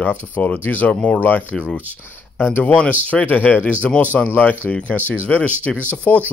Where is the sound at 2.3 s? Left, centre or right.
Left.